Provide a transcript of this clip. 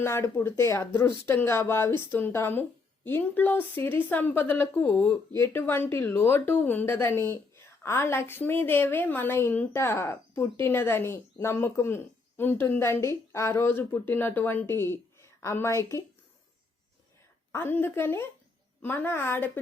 నాడు పుడితే అదృష్టంగా భావిస్తుంటాము. ఇంట్లో సిరి సంపదలకు ఎటువంటి లోటు ఉండదని, ఆ లక్ష్మీదేవే మన ఇంట పుట్టినదని నమ్మకం ఉంటుందండి ఆ రోజు పుట్టినటువంటి అమ్మాయికి. అందుకనే మన ఆడపిల్ల.